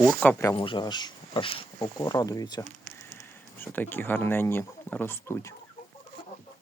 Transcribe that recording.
Курка прям уже аж око радується, що такі гарненні ростуть.